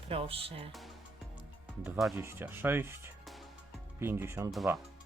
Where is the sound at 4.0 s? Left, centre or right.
Centre.